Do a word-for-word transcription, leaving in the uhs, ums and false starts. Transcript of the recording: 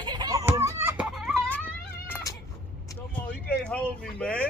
Uh-oh. Come on, you can't hold me, man.